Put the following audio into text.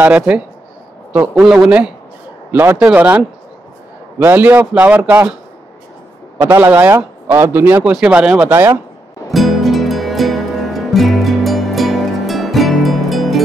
आ रहे थे, तो उन लोगों ने लौटते दौरान valley of flower का पता लगाया और दुनिया को इसके बारे में बताया।